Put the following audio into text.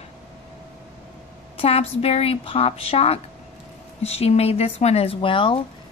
Tapsberry Pop Shock. She made this one as well.